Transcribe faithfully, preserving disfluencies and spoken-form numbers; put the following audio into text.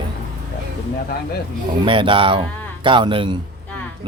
เป็นแนวทางเด้อ ของแม่ดาว เก้าหนึ่ง จ้า